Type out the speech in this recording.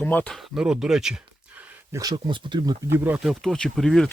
Автомат. Народ, до речі, якщо комусь потрібно підібрати авто чи перевірити.